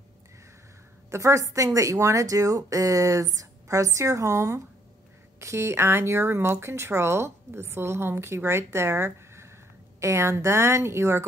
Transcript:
The first thing that you want to do is press your home key on your remote control, this little home key right there, and then you are